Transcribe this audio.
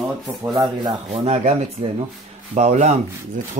מאוד פופולרי לאחרונה, גם אצלנו. בעולם זה תחום.